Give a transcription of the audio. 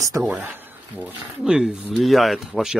Строя. Вот. Ну и влияет вообще.